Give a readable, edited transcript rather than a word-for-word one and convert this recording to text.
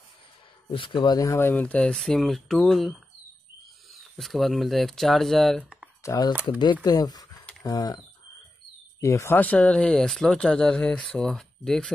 उसके बाद यहाँ पर मिलता है सिम टूल। उसके बाद मिलता है एक चार्जर। चार्जर को देखते हैं, ये फास्ट चार्जर है या स्लो चार्जर है। सो देख।